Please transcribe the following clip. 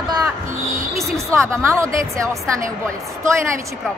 I, mislim slaba, malo dece ostane u Boljevcu. To je najveći problem.